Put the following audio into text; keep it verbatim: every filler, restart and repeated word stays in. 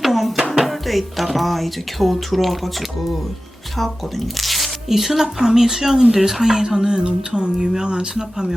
동안 품절돼 있다가 이제 겨우 들어와가지고 사왔거든요. 이 수납함이 수영인들 사이에서는 엄청 유명한 수납함이어가지고.